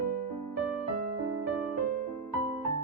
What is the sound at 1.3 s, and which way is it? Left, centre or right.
Music, right.